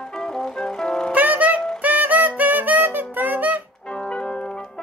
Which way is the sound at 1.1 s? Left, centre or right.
Right.